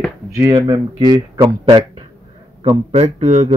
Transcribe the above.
GMMK compact अगर